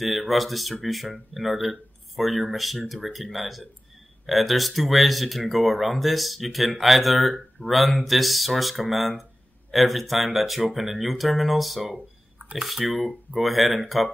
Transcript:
the ROS distribution in order for your machine to recognize it. There's two ways you can go around this. You can either run this source command every time that you open a new terminal. So if you go ahead and copy